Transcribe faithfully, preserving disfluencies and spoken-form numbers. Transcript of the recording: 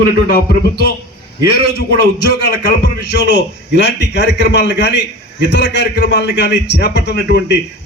ఉన్నటువంటి ఆ ప్రభుత్వం ఏ రోజు కూడా ఉద్యోగాల కల్పన విషయంలో ఇలాంటి కార్యక్రమాలను కానీ ఇతర కార్యక్రమాలను కానీ చేపట్టనటువంటి.